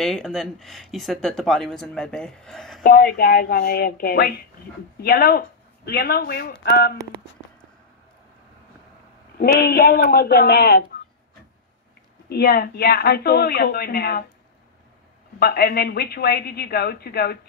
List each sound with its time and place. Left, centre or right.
0.0 s speech: centre
2.8 s a woman's voice: left
9.4 s a woman's voice: left
12.3 s a woman's voice: left
15.3 s a woman's voice: left